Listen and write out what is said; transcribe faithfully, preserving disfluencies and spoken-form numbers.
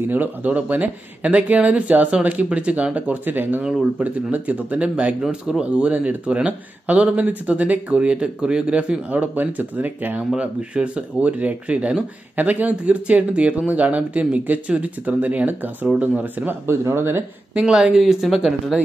സീനുകളും അതോടൊപ്പം തന്നെ എന്തൊക്കെയാണെങ്കിലും ശ്വാസം അടക്കി പിടിച്ച് കാണേണ്ട കുറച്ച് രംഗങ്ങൾ ഉൾപ്പെടുത്തിയിട്ടുണ്ട്. ചിത്രത്തിന്റെ ബാക്ക്ഗ്രൗണ്ട് സ്കോറും അതുപോലെ തന്നെ എടുത്തു പറയണം. അതോടൊപ്പം തന്നെ ചിത്രത്തിന്റെ കൊറിയേറ്റ് കൊറിയോഗ്രാഫിയും അതോടൊപ്പം തന്നെ ചിത്രത്തിന്റെ ക്യാമറ വിഷ്വൽസ് ഒരു രക്ഷയില്ലായിരുന്നു. എന്തൊക്കെയാണ് തീർച്ചയായിട്ടും തിയേറ്ററിൽ നിന്ന് കാണാൻ പറ്റിയ മികച്ച ഒരു ചിത്രം തന്നെയാണ് കാസർഗോഡ് എന്ന് പറയുന്ന സിനിമ. അപ്പോൾ ഇതിനോടൊപ്പം തന്നെ നിങ്ങൾ ആരെങ്കിലും ഈ സിനിമ കണ്ടിട്ടുണ്ടെങ്കിൽ